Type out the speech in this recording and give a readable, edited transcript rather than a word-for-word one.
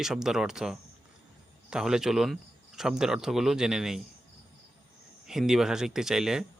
শব্দের অর্থ। তাহলে চলুন শব্দের অর্থগুলো জেনে নেই। হিন্দি ভাষা শিখতে চাইলে।